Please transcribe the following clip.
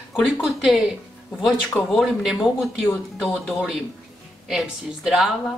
Koliko te voćko volim, ne mogu ti da odolim. Em si zdrava,